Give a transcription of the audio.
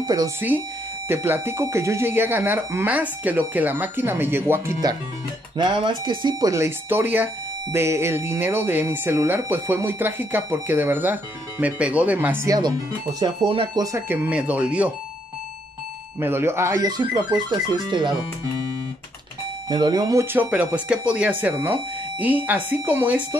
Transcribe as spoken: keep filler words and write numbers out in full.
Pero sí, te platico que yo llegué a ganar más que lo que la máquina me llegó a quitar. Nada más que sí, pues la historia del dinero de mi celular pues fue muy trágica porque de verdad me pegó demasiado. O sea, fue una cosa que me dolió. Me dolió. Ah, yo siempre apuesto hacia este lado. Me dolió mucho, pero pues qué podía hacer, ¿no? Y así como esto,